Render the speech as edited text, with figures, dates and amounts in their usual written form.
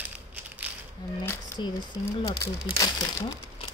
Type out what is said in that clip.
And next இது single R two pieces இருக்கும்.